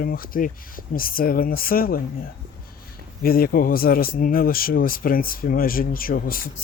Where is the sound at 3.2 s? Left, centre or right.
Left.